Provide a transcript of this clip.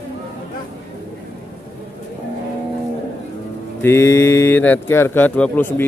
Di netke harga 29.